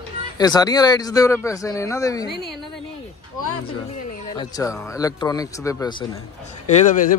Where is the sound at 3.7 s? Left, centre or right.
Centre.